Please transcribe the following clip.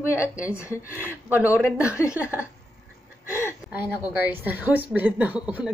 Guys. Panoorin daw nila. Ay, nako guys, na-nosebleed na ako.